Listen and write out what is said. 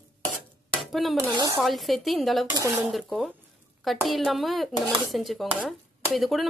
இப்போ நம்ம நல்லா பால் சேர்த்து இந்த அளவுக்கு கொண்டு வந்திருக்கோம். கட்டி இல்லாமல் இந்த மாதிரி செஞ்சுக்கோங்க. இப்போ இது கூட